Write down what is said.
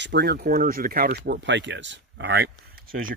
Springer Corners or the Coudersport Pike is. All right. So as you're